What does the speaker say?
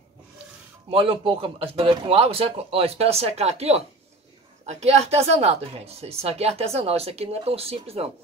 Molha um pouco as madeiras com água, certo? Ó, espera secar aqui, ó. Aqui é artesanato, gente. Isso aqui é artesanal, isso aqui não é tão simples, não.